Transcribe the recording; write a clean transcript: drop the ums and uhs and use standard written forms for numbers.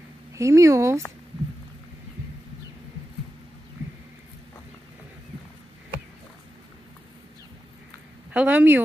Hey, mules. Hello, mules.